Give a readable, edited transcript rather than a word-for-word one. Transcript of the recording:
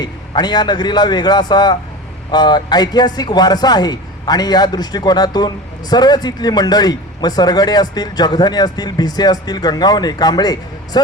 आणि या नगरीला वेगळा असा ऐतिहासिक वारसा आहे. आणि या दृष्टिकोनातून सर्वच इथली मंडळी, मग सरगडे असतील, जगधने असतील, भिसे असतील, गंगावणे, कांबळे.